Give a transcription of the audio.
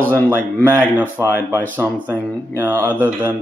Like magnified by something other than